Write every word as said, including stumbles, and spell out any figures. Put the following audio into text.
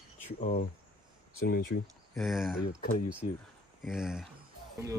Tree, uh, cinnamon tree. Yeah. You cut it, you see it. Yeah.